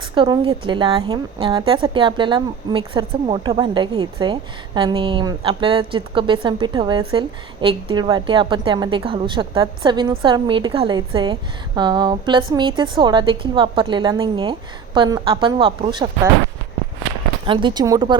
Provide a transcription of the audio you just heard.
करून घेतलेलं आहे. त्यासाठी आपल्याला मिक्सरचं मोठं भांडं घ्यायचं आहे आणि आपल्याला जितकं बेसन पीठ हवं असेल 1-1.5 वाटी आपण त्यामध्ये घालू शकतात. चवीनुसार मीठ घालायचं आहे. प्लस मी इथे सोडा देखील वापरलेला नाही आहे, पण आपण वापरू शकता. अगदी चिमूटभर.